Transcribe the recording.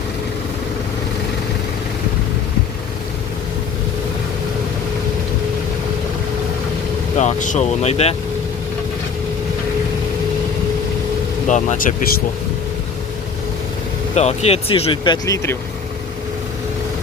Так, що воно йде? Да, наче пішло. Так, я ціжую 5 літрів.